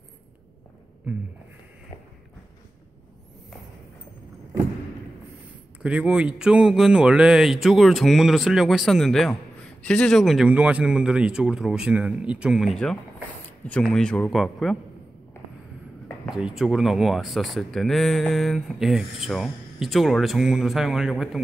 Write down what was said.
그리고 이쪽은 원래 이쪽을 정문으로 쓰려고 했었는데요. 실질적으로 이제 운동하시는 분들은 이쪽으로 들어오시는 이쪽 문이죠. 이쪽 문이 좋을 것 같고요. 이제 이쪽으로 넘어왔었을 때는, 예, 그렇죠. 이쪽을 원래 정문으로 사용하려고 했던.